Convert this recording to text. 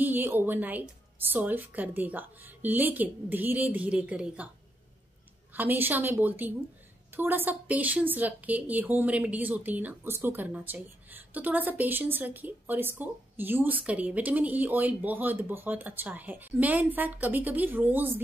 ये overnight solve कर देगा, लेकिन धीरे धीरे करेगा। हमेशा मैं बोलती हूँ थोड़ा सा पेशेंस रख के ये होम रेमेडीज होती है ना, उसको करना चाहिए। तो थोड़ा सा पेशेंस रखिए और इसको यूज करिए। Vitamin E oil बहुत बहुत अच्छा है। मैं इनफैक्ट कभी कभी रोज।